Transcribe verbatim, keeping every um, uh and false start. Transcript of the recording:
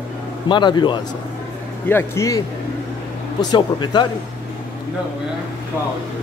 Maravilhosa. E aqui, você é o proprietário? Não, é a Cláudia.